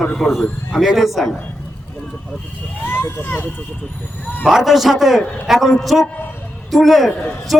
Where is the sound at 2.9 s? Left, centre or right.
Left.